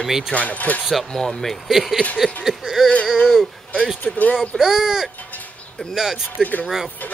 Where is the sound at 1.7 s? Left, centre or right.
Centre.